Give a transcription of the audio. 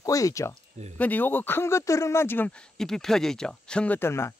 꼬여 있죠. 예. 근데 요거 큰 것들만 지금 잎이 펴져 있죠. 선 것들만.